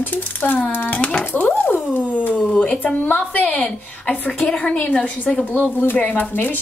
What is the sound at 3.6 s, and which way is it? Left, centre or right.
A woman's voice, left.